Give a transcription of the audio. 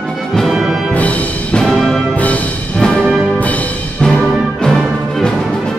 (no speech)